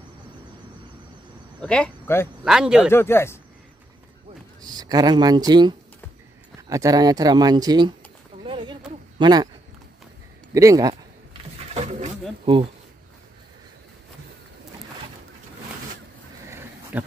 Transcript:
Oke? Oke. Lanjut. Lanjut guys. Sekarang mancing. Acaranya acara mancing. Mana? Gede nggak?